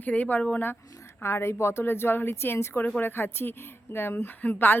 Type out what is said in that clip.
খেতেই পারবো না। আর এই বোতলের জল খালি চেঞ্জ করে করে খাচ্ছি। বাল।